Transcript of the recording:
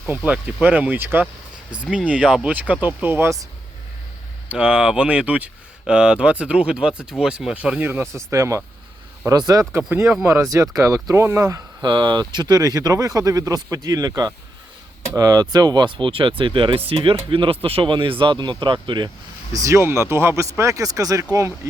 В комплекті перемичка, змінні яблучка, тобто у вас вони йдуть 22, 28, шарнірна система. Розетка пневма, розетка електронна, 4 гідровиходи від розподільника. Це у вас, виходить, йде ресівер, він розташований ззаду на тракторі. Зйомна дуга безпеки з козирьком.